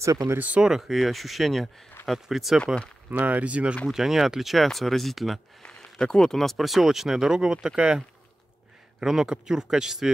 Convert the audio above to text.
Прицепа на рессорах и ощущения от прицепа на резиножгуте, они отличаются разительно. Так вот, у нас проселочная дорога вот такая. Рено Каптюр в качестве